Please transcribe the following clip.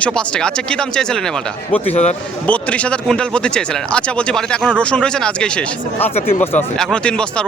305 টাকা। আচ্ছা, কি দাম চেয়েছিলেন এই মালটা? 32,000। 32,000 কুইন্টাল প্রতি চেয়েছিলেন। আচ্ছা, বলছি বাড়িতে এখনো রসুন রয়েছে না আজকেই শেষ? আচ্ছা, 3 বস্তা আছে। এখনো 3 বস্তা।